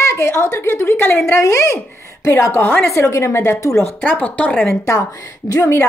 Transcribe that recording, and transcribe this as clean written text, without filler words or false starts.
Que a otra criaturica le vendrá bien. Pero a cojones se lo quieren meter tú, los trapos todos reventados. Yo, mira,